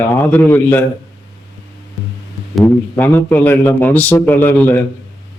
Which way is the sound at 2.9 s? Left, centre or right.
Centre.